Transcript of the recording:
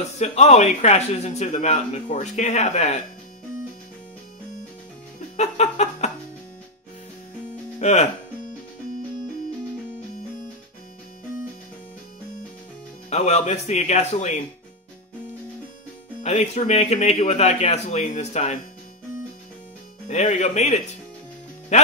Oh, and he crashes into the mountain, of course. Can't have that. Oh well, missed the gasoline. I think Thruman can make it without gasoline this time. There we go, made it. Now